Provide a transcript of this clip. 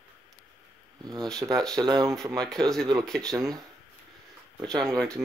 Shabbat Shalom from my cozy little kitchen, which I'm going to